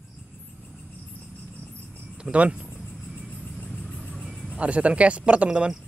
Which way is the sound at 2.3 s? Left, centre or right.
Centre.